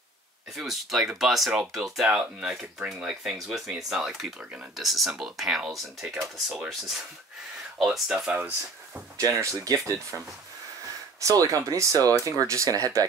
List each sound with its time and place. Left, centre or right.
0.6 s speech: centre
7.8 s speech: centre
8.3 s speech: centre
9.2 s speech: right